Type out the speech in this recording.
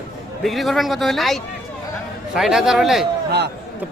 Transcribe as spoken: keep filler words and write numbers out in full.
বিক্রি করবেন কত হলে? ষাট হাজার হলে। হ্যাঁ। তো।